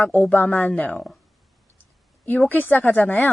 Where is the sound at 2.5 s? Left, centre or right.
Left.